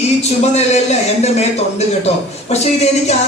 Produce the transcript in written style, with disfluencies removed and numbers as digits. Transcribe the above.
ഈ ചുമതലയെല്ലാം എന്റെ മേത്തുണ്ട് കേട്ടോ. പക്ഷെ ഇത് എനിക്ക്.